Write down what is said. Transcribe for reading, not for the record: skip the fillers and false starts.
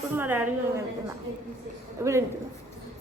ఇప్పుడు మా డాడీ నేను వెళ్తున్నా, ఇప్పుడు వెళ్తున్నా.